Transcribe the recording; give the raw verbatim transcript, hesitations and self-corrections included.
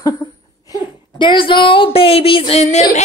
There's no babies in them.